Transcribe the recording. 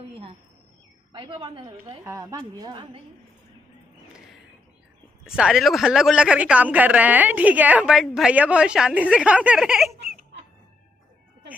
सारे लोग हल्ला गुल्ला करके काम कर रहे हैं, ठीक है, बट भैया बहुत शांति से काम कर रहे हैं।